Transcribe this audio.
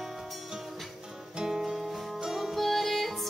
Oh, but it's